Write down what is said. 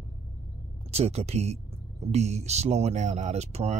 to compete, be slowing down out his prime.